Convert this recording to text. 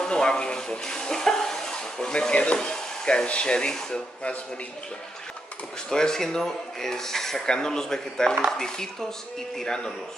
No hablo entonces. Mejor me quedo calladito, más bonito. Lo que estoy haciendo es sacando los vegetales viejitos y tirándolos.